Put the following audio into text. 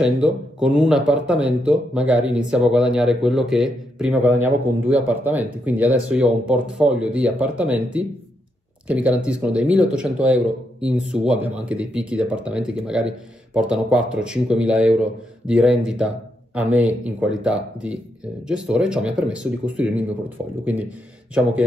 Con un appartamento magari iniziavo a guadagnare quello che prima guadagnavo con due appartamenti. Quindi adesso io ho un portfolio di appartamenti che mi garantiscono dai 1800 euro in su. Abbiamo anche dei picchi di appartamenti che magari portano 4-5 mila euro di rendita a me in qualità di gestore. Ciò mi ha permesso di costruirmi il mio portfolio. Quindi diciamo che